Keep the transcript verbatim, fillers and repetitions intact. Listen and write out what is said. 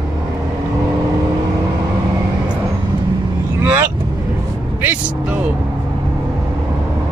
No. Vittu!